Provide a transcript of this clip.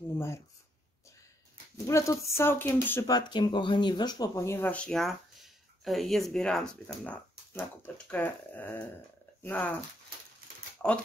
Numerów. W ogóle to całkiem przypadkiem, kochani, wyszło, ponieważ ja je zbierałam sobie tam na kupeczkę, od